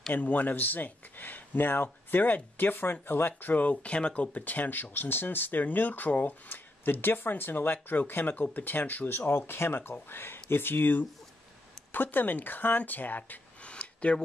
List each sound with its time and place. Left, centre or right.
0.1 s speech: left
3.7 s speech: left
13.6 s a sound: left